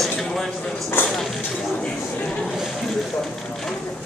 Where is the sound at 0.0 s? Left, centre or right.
Centre.